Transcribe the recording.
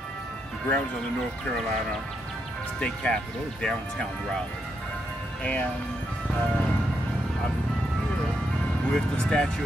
The grounds of the North Carolina State Capitol, downtown Raleigh. And I'm here with the statue.